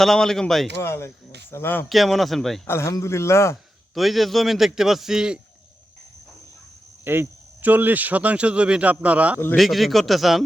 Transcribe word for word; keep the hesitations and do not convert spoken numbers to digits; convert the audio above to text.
সালাম আলাইকুম ভাই। ওয়ালাইকুম আসসালাম। কেমন আছেন ভাই? আলহামদুলিল্লাহ। তো এই যে জমিন দেখতে পাচ্ছি, এই চল্লিশ শতাংশ জমিটা আপনারা বিক্রি করতে চান।